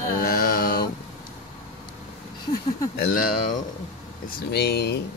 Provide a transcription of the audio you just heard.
Hello. Hello. It's me.